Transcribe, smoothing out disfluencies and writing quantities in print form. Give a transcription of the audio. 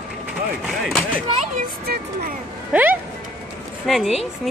え？何？